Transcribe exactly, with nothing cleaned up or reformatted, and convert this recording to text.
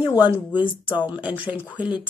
You want wisdom and tranquility.